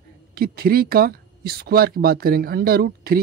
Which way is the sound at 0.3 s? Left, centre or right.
Right.